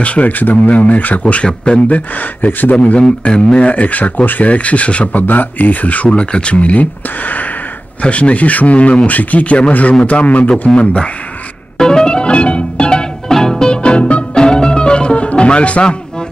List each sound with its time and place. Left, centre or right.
0.0 s speech: left
5.2 s speech: left
11.8 s music: centre